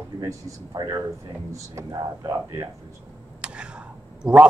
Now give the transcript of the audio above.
You may see some fighter things in the update after this.